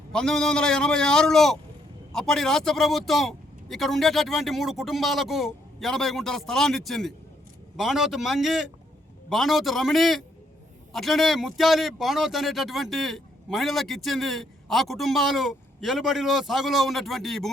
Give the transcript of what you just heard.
1986లో అప్పటి రాష్ట్ర ప్రభుత్వం ఇక్కడ ఉండేటటువంటి 3 కుటుంబాలకు 80 గుంటల స్థలాన్ని ఇచ్చింది. బాణోతు మంగి, బాణోతు రమణి, అట్లనే ముత్యాలి బాణోత్ అనేటటువంటి మహిళలకు ఇచ్చింది. ఆ కుటుంబాలు ఏలుబడిలో సాగులో ఉన్నటువంటి ఈ భూమి.